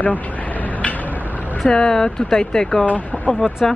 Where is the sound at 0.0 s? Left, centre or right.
Left.